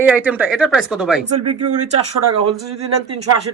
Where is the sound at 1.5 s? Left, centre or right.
Right.